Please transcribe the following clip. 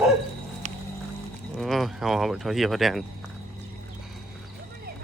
อ๋อเฮาครับทั่วที่ทั่วแดน